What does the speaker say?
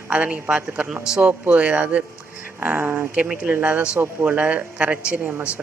அதை நீங்கள் பார்த்துக்கிறணும். சோப்பு ஏதாவது கெமிக்கல் இல்லாத சோப்புகளை கரைச்சி நம்ம.